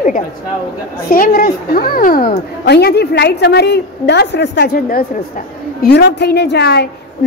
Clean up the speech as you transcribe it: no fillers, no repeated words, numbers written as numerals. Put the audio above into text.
બેટા. સેમ રસ્તા. હા, અહીંયાથી ફ્લાઇટ તમારી 10 રસ્તા છે, 10 રસ્તા. યુરોપ થઈને જાય.